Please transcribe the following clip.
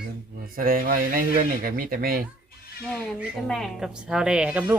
แสดงว่าในเฮือนนี่ก็มีแต่แม่ แม่นมีแต่แม่ กับสาวแหล่กับลูก